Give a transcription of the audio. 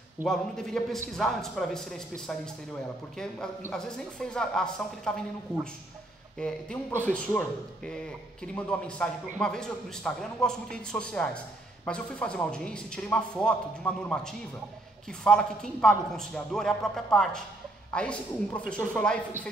O aluno deveria pesquisar antes para ver se ele é especialista, ele ou ela, porque às vezes nem fez a ação que ele está vendendo no curso. Tem um professor que ele mandou uma mensagem, uma vez no Instagram, eu não gosto muito de redes sociais, mas eu fui fazer uma audiência e tirei uma foto de uma normativa que fala que quem paga o conciliador é a própria parte. Aí um professor foi lá e fez